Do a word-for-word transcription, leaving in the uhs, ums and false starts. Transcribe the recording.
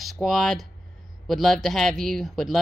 squad. Would love to have you. Would love.